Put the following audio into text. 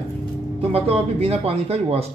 तो मतलब अभी बिना पानी का ही वॉश।